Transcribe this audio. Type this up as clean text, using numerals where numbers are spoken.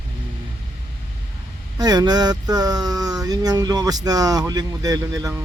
Ayun, at yun nga lumabas na huling modelo nilang.